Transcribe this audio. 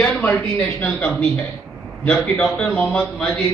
Multinational company है, जबकि doctor Mohammad मजीद।